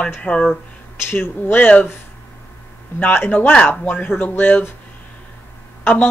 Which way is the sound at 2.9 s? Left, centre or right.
Left.